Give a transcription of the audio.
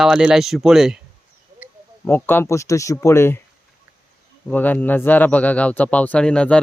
गाव आलेला आहे शिपोळे, मुक्काम पोस्ट शिपोळे. बघा नजारा, बघा गावचा पावसाळी नजारा.